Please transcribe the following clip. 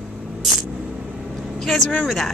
You guys remember that?